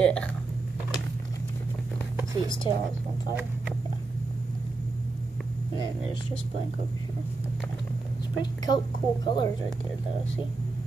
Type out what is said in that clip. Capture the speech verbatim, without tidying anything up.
Ugh. See, his tail is on fire. Yeah. And then there's just blank over here. It's pretty co cool colors right there, though. See?